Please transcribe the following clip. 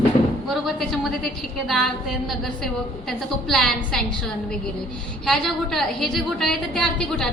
बरोबर, त्याच्यामध्ये ते ठेकेदार, ते नगरसेवक, त्यांचा तो प्लॅन, सँक्शन वगैरे, ह्या ज्या घोटाळा, हे जे घोटाळे आहेत ते आर्थिक घोटाळे.